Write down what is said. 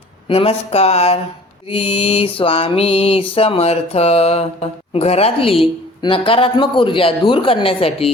नमस्कार. श्री स्वामी समर्थ. घरातली नकारात्मक ऊर्जा दूर करण्यासाठी.